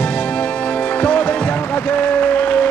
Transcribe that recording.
挑戦者の勝ち。